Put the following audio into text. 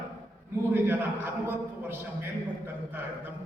100 ಜನ 60 ವರ್ಷ ಮೇಲ್ಪಟ್ಟಂತ.